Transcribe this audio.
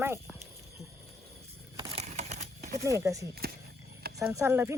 ไม่ คลิปนี้ก็สิ สั้นๆ แล้วพี่